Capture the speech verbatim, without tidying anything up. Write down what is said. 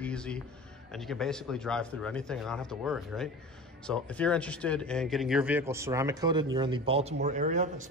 Easy, and you can basically drive through anything and not have to worry, right? So if you're interested in getting your vehicle ceramic coated and you're in the Baltimore area,